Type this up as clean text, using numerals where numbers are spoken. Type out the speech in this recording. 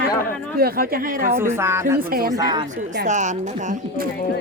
เพื่อเขาจะให้เรา คุณสุซาน ถึงแสน สุ สุสานนะคะ